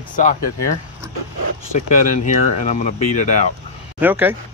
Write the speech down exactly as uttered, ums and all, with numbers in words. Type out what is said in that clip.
Socket here. Stick that in here and I'm gonna beat it out. Okay.